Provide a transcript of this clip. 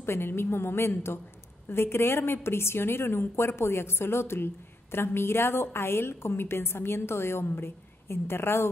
En el mismo momento, de creerme prisionero en un cuerpo de axolotl, transmigrado a él con mi pensamiento de hombre, enterrado.